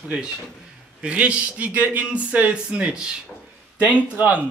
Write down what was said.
Spricht. Richtige Incel-Snitch. Denkt dran.